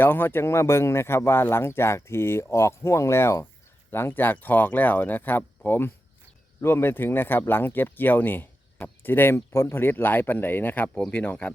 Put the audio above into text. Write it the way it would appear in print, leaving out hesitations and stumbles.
ดี๋ยวเราจึงมาเบิ่งนะครับว่าหลังจากที่ออกห่วงแล้ว หลังจากถอกแล้วนะครับ ผม รวมไปถึงนะครับหลังเก็บเกี่ยวนี่ครับที่ได้ผลผลิตหลายปันไดนะครับ ผมพี่น้องครับ